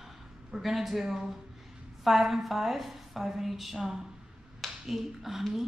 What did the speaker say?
We're gonna do 5 and 5, 5 in each knee.